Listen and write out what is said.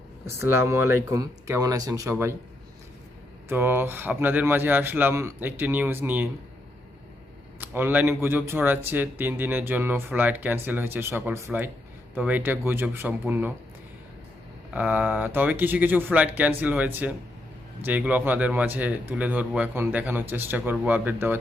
আসসালামু আলাইকুম, কেমন আছেন সবাই? তো আপনাদের মাঝে আসলাম একটি নিউজ নিয়ে। অনলাইনে গুজব ছড়াচ্ছে 3 দিনের জন্য ফ্লাইট ক্যান্সেল হয়েছে সকল ফ্লাইট। তবে এটা গুজব সম্পূর্ণ। তবে কিছু কিছু ফ্লাইট ক্যান্সেল হয়েছে, যেগুলো আপনাদের মাঝে তুলে ধরবো, এখন দেখানোর চেষ্টা করব, আপডেট দেওয়ার।